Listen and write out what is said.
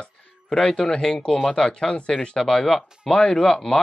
フライトの変更またはキャンセルした場合は、マイルはマ